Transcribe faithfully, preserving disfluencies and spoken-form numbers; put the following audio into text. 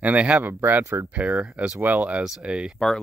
And they have a Bradford pear as well as a Bartlett.